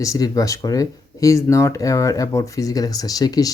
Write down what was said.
সিটির বাস করে। He is not aware about physical exercise. সে কি?